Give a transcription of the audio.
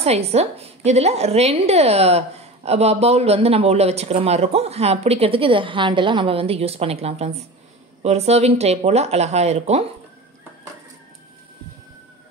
Size. இதில் 2 பவுல் வந்து நம்ம உள்ளே வச்சுக்கிற மாதிரி இருக்கும். பிடிக்கிறதுக்கு இது ஹேண்டெல்லாம் நம்ம வந்து யூஸ் பண்ணிக்கலாம் ஃப்ரெண்ட்ஸ். ஒரு சர்விங் ட்ரே போல் அழகாக இருக்கும்.